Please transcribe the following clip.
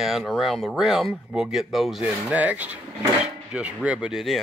And around the rim, we'll get those in next. Just rivet it in.